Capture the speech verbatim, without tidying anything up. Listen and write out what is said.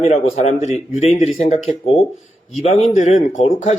사람들이, 유대인들이 생각했고 이방인들은 거룩하지